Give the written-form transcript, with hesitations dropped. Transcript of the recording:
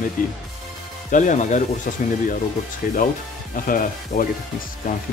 მეტი. ძალიან მაგარი ყურსასმენებია, როგორც ხედავთ. ახლა გავაკეთებ მის განხილვას.